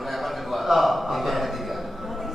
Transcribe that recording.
Evan kedua. Oh, oke. Ketiga.